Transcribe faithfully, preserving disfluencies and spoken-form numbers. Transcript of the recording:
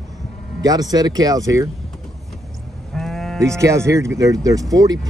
Got a set of cows here. These cows here, there, there's forty.